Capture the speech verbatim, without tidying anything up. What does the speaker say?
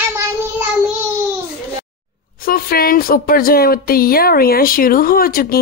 So friends, ऊपर जो है वो तैयारियां शुरू हो चुकी।